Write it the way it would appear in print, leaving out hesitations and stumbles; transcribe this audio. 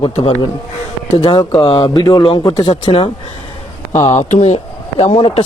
করতে পারবেন। তো যাই হোক, ভিডিও লং করতে চাচ্ছি না। তুমি এমন একটা।